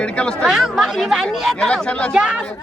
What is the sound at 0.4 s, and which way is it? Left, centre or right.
Speech, centre.